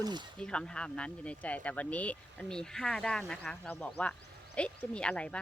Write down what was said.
มีคำถามนั้นอยู่ในใจ แต่วันนี้มันมี 5 ด้านนะคะ เราบอกว่า เอ๊ะ จะมีอะไรบ้าง